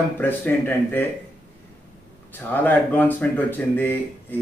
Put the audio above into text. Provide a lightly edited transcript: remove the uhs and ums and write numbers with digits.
ప్రశ్న ఏంటంటే, చాలా అడ్వాన్స్మెంట్ వచ్చింది.